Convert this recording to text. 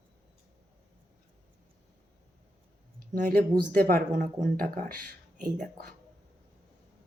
নইলে বুঝতে পারবো না কোনটা কার। এই দেখো।